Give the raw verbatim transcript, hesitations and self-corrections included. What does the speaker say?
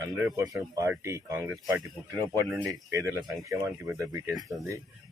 Hundred percent party Congress party పుట్టినప్పటి నుండి పేదల సంక్షేమానికి పెద్ద పీటేస్తుంది.